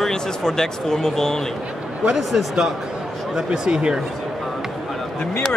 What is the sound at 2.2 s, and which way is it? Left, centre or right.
Speech, centre.